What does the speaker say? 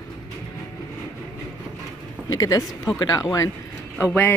Look at this polka dot one. A wedge.